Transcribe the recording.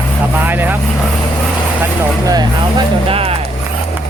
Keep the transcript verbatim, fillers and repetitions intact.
สบายเลยครับ ขนมเลยเอาซะจนได้